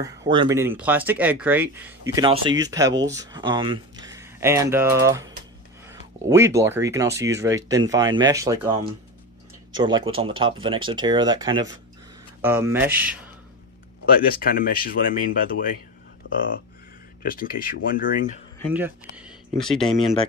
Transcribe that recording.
We're going to be needing plastic egg crate. You can also use pebbles, and weed blocker. You can also use very thin, fine mesh, like sort of like what's on the top of an Exoterra, that kind of mesh. Like this kind of mesh is what I mean, by the way, just in case you're wondering. And yeah, you can see Damien back.